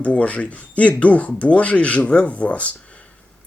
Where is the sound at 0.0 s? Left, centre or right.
Left.